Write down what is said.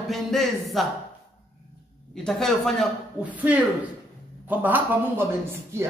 Pendeza, itakayofanya ufeel kwamba hapa Mungu amenisikia.